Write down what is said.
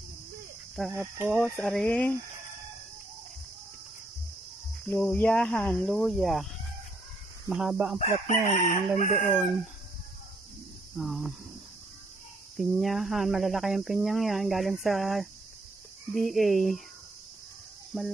Tapos, are, luyahan, luya. Mahaba ang plot na yan, hanggang doon. Oh. Pinyahan, malalaki ang pinyang yan, galing sa DA.